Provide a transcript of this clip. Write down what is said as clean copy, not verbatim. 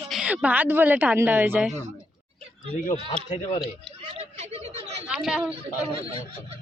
ভাত বলে ঠান্ডা হয়ে যায়। যদি কেউ ভাত খাইতে পারে। আমরা এখন। তার কোনো সমস্যা নেই।